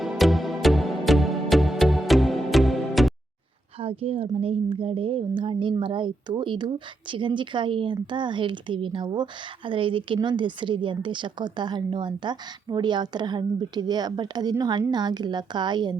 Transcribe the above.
ಹಾಗೆ ಅವ್ರ ಮನೆ ಹಿಂದ್ಗಡೆ ಒಂದು ಹಣ್ಣಿನ ಮರ ಇತ್ತು. ಇದು ಚಿಗಂಜಿಕಾಯಿ ಅಂತ ಹೇಳ್ತೀವಿ ನಾವು, ಆದರೆ ಇದಕ್ಕೆ ಇನ್ನೊಂದು ಹೆಸರಿದೆಯಂತೆ, ಶಕೋತ ಹಣ್ಣು ಅಂತ. ನೋಡಿ ಯಾವ ಥರ ಹಣ್ಣು ಬಿಟ್ಟಿದೆ. ಬಟ್ ಅದಿನ್ನೂ ಹಣ್ಣಾಗಿಲ್ಲ, ಕಾಯಿ.